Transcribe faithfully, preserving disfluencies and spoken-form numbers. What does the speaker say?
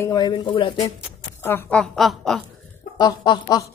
भाई, इनको बुलाते हैं। आह आह आह आह आह आह आह।